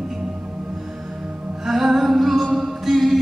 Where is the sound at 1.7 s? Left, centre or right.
Centre.